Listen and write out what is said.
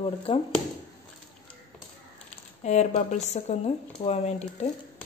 കൊടുക്കാം, എയർ ബബിൾസൊക്കെ ഒന്ന് പോകാൻ വേണ്ടിയിട്ട്.